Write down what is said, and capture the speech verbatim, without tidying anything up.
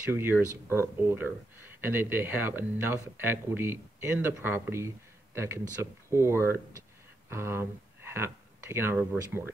Two years or older, and that they have enough equity in the property that can support um, ha- taking out a reverse mortgage.